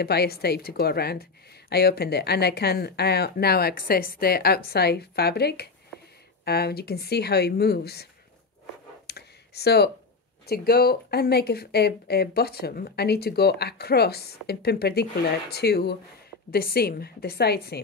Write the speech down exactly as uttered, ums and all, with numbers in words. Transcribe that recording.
The bias tape to go around. I opened it and I can uh, now access the outside fabric. Um, you can see how it moves. So to go and make a, a, a bottom, I need to go across and perpendicular to the seam, the side seam.